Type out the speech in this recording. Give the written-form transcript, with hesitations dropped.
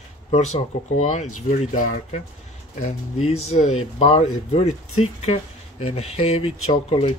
Personal cocoa is very dark, and this bar is very thick and heavy chocolate.